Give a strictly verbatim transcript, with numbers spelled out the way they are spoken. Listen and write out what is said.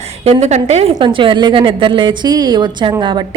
ఎందుకంటే కొంచెం ఎర్లీగా నిద్ర లేచి వచ్చాం కాబట్టి.